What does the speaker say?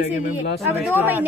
अब 2 महीने।